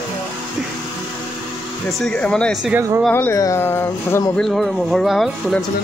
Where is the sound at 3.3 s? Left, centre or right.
Left.